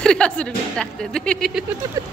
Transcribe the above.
अजून मीठ टाकते ते.